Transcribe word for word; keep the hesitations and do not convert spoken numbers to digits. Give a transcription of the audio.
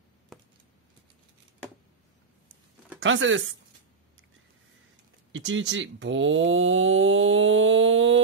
完成です。一日ぼー。